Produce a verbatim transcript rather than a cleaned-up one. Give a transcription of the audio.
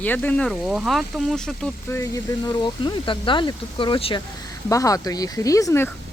Єдинорога, тому що тут єдинорог, ну і так далі. Тут, коротше, багато їх різних.